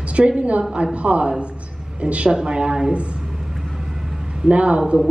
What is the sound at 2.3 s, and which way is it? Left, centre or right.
Speech, right.